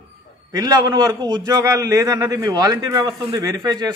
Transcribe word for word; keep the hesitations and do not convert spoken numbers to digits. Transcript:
పెళ్ళి అవ్వని వరకు ఉద్యోగాలు లేదన్నది మీ వాలంటీర్ వ్యవస్థ ఉంది, వెరిఫై చేసి.